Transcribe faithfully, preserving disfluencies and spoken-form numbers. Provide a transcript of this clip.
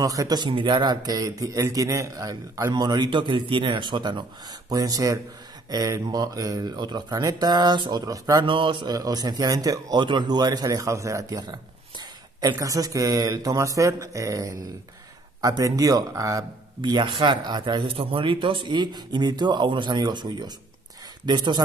Objeto similar al que él tiene, al, al monolito que él tiene en el sótano. Pueden ser el, el, otros planetas, otros planos eh, o sencillamente otros lugares alejados de la Tierra. El caso es que el Thomas Fern el, aprendió a viajar a través de estos monolitos y invitó a unos amigos suyos. De estos